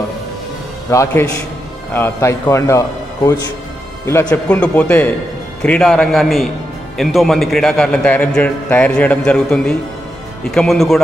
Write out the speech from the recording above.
Rakesh taekwondo coach. ఇలా చెప్పుకుంటూ పోతే క్రీడా రంగాన్ని ఎంతోమంది క్రీడాకారులను తయారు చేయడం జరుగుతుంది. ఇక ముందు కూడా.